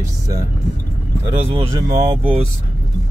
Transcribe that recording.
Miejsce. Rozłożymy obóz.